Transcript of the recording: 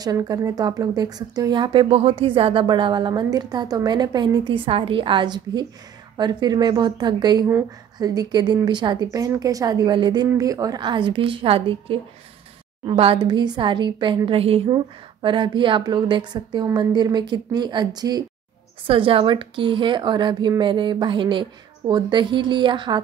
दर्शन करने। तो आप लोग देख सकते हो यहाँ पे बहुत ही ज़्यादा बड़ा वाला मंदिर था। तो मैंने पहनी थी साड़ी आज भी, और फिर मैं बहुत थक गई हूँ। हल्दी के दिन भी शादी पहन के, शादी वाले दिन भी, और आज भी शादी के बाद भी साड़ी पहन रही हूँ। और अभी आप लोग देख सकते हो मंदिर में कितनी अच्छी सजावट की है। और अभी मेरे भाई ने वो दही लिया हाथ।